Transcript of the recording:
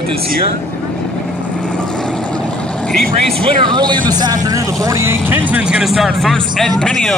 This year. Heat race winner earlier this afternoon, the 48 Kinsman's going to start first. Ed Pineo